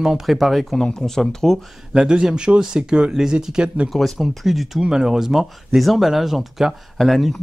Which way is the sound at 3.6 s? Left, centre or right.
Right.